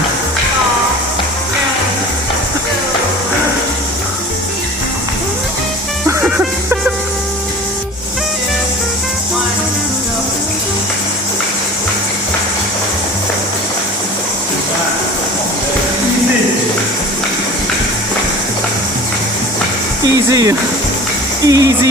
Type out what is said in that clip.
Easy. Easy.